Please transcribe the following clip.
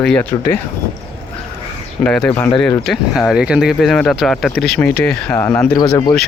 ইয়াত রুটে, ঢাকা থেকে ভান্ডারিয়া রুটে। আর এখান থেকে পেয়ে যাবেন রাত্র 8টা 30 মিনিটে নান্দির বাজার বরিশাল।